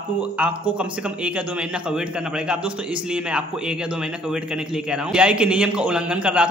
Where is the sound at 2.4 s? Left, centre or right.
Centre.